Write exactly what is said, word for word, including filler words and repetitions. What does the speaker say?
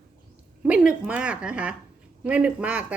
ไม่หนึบมากนะคะ ไม่หนึบมากแต่